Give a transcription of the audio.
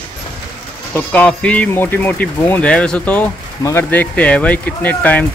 तो काफ़ी मोटी मोटी बूंद है वैसे तो, मगर देखते हैं भाई कितने टाइम।